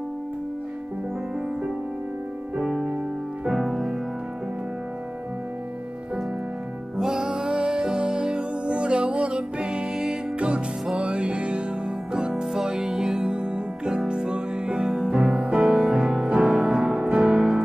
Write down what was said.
Why would I wanna be good for you, good for you, good for you?